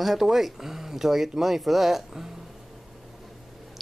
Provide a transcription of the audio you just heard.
I have to wait until I get the money for that.